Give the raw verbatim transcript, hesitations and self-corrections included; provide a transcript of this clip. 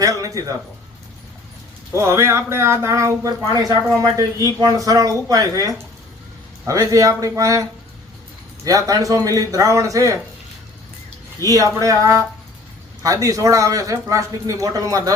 Fail નથી થતો. તો હવે આપણે આ દાણા ઉપર પાણી છાંટવા માટે એ પણ સરળ ઉપાય છે. હવે જે આપણી પાસે જે આ ત્રણસો મિલી દ્રાવણ છે, એ આપણે આ સાદી સોડા આવે છે પ્લાસ્ટિકની બોટલમાં. દસ.